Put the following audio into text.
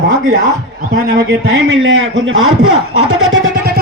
வாங்கயா. அப்ப நமக்கு டைம் இல்ல கொஞ்சம். அற்புதம்.